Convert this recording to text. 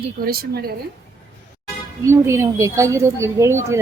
Decoration ಮಾಡ್ಯಾರ. ಇಲ್ಲಿ ನೋಡಿ, ನಮ್ಗೆ ಬೇಕಾಗಿರೋ ಗಿಡಗಳು.